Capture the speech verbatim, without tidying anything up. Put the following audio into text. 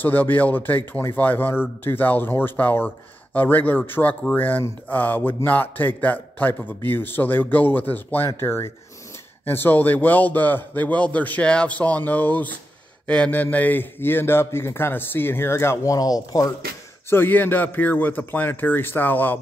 So they'll be able to take twenty-five hundred, two thousand horsepower. A regular truck rear end uh, would not take that type of abuse. So they would go with this planetary. And so they weld, uh, they weld their shafts on those, and then they, you end up, you can kind of see in here, I got one all apart. So you end up here with a planetary style out.